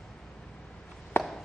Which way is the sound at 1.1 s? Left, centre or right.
Left.